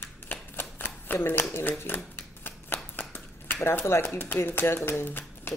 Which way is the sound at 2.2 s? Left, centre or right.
Left.